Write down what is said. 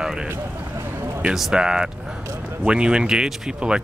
It is that when you engage people like